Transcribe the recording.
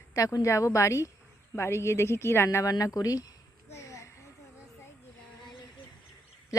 তা এখন যাবো বাড়ি, বাড়ি গিয়ে দেখি কি রান্না বান্না করি।